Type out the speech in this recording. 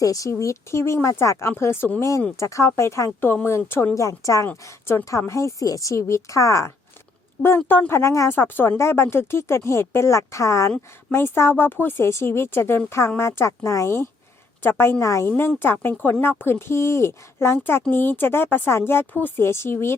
สียชีวิตที่วิ่งมาจากอำเภอสูงเม่นจะเข้าไปทางตัวเมืองชนอย่างจัง จนทำให้เสียชีวิตค่ะ เบื้องต้นพนักงานสอบสวนได้บันทึกที่เกิดเหตุเป็นหลักฐาน ไม่ทราบว่าผู้เสียชีวิตจะเดินทางมาจากไหน จะไปไหนเนื่องจากเป็นคนนอกพื้นที่ หลังจากนี้จะได้ประสานญาติผู้เสียชีวิต